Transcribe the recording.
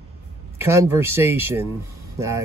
Conversation. I